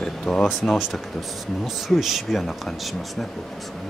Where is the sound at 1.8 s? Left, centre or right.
Centre.